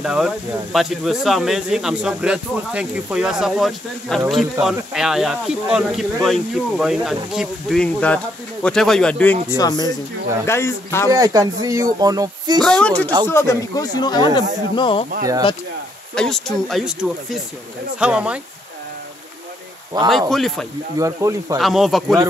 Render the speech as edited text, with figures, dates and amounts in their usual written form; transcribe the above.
Down, but it was so amazing. I'm so grateful. Thank you for your support, and keep on, keep on, keep going, keep going, and keep doing that. Whatever you are doing, it's so amazing, guys. Today I can see you on official. But I want you to show them because you know I want them to know that I used to official, guys. How am I? Wow. Am I qualified? You are qualified. I'm overqualified.